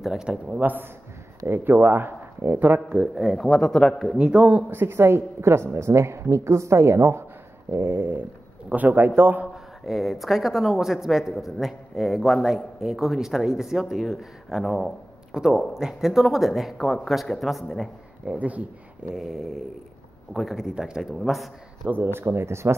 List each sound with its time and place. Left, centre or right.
0.2 s speech: centre
0.6 s speech: right
2.9 s speech: centre
3.3 s speech: centre
4.2 s speech: right
4.6 s a woman's voice: right
9.8 s a man's voice: centre
15.3 s a man's voice: centre
18.2 s speech: right
19.1 s a man's voice: centre
21.8 s a woman's voice: right